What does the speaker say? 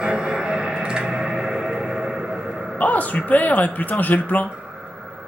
Ah super, et putain j'ai le plein.